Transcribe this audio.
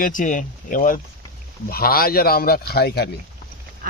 গেছে, এবার ভাজ আর আমরা খাই খালি।